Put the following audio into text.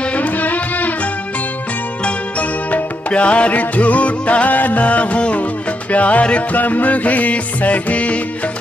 प्यार झूठा ना हो, प्यार कम ही सही।